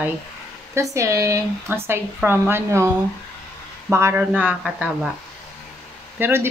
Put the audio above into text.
Kasi, aside from ano, baka raw nakakataba. Pero